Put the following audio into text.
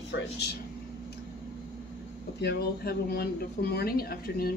Fridge. Hope you all have a wonderful morning, afternoon,